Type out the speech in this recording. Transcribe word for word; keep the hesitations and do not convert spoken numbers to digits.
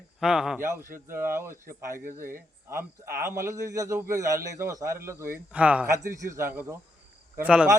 हां हां. या औषध अवश्य फायद्याचं आहे. आम आम्हाला जरी त्याचा उपयोग झाला नाही तेव्हा साऱ्यालाच होईल. हां हां. खात्रीशीर सांगतो, कारण चालेल. पाच.